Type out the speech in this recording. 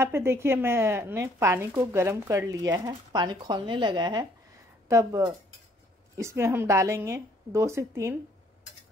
यहाँ पे देखिए मैंने पानी को गर्म कर लिया है, पानी खौलने लगा है। तब इसमें हम डालेंगे 2 से 3।